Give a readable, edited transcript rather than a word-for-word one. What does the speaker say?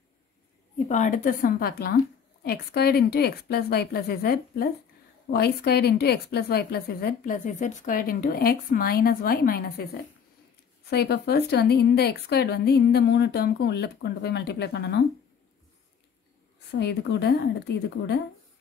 இப்போ அடுத்த சம் பார்க்கலாம். X squared into x plus y plus z plus y squared into x plus y plus z plus z squared into x minus y minus z. So இப்போ first வந்து இந்த X squared வந்து இந்த மூணு டேர்முக்கும் உள்ளே கொண்டு போய் மல்டிப்ளை பண்ணணும். ஸோ இது கூட, அடுத்து இது கூட.